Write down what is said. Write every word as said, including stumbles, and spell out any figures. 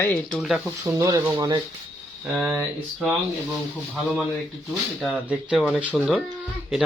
এই টুলটা খুব সুন্দর এবং অনেক স্ট্রং এবং খুব ভালো মানের একটি টুল। এটা দেখতেও অনেক সুন্দর। এটা।